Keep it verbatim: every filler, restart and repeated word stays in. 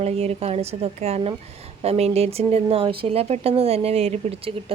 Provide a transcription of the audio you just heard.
ഈ ഒരു കാണിച്ചതൊക്കെ. കാരണം മെയിന്റെനൻസിന്റെ ഒന്നും ആവശ്യമില്ല, പെട്ടെന്ന് തന്നെ വേര് പിടിച്ച് കിട്ടും.